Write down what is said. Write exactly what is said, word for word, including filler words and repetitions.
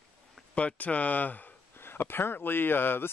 But uh, apparently uh, this